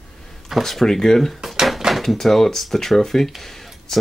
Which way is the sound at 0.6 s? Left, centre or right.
Centre.